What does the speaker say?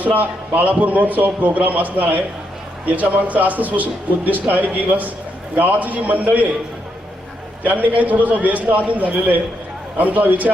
दुसरा बाळापूर महोत्सव प्रोग्राम असणार आहे. याच्या मागचं असंच उद्दिष्ट आहे की बस गावाची जी मंडळी आहे त्यांनी काही थोडंसं व्यसनाधीन झालेलं आहे. आमचा विचार.